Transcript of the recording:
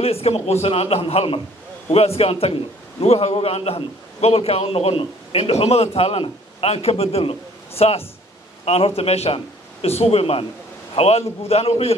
Iskama quusan aan dhahno hal mar ugaaska aan tagno, lugaha aan dhahno, gobolka aan u noqonno, indhaxumada taallana aan ka bedelno. Saas aan horta meeshaan isugu imaano. Xawaadle guud ahaan wuxuu.